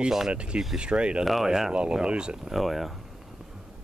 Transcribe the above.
On it to keep you straight, otherwise you'll lose it. Oh yeah.